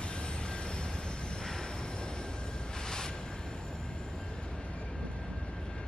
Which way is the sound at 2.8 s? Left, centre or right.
Centre.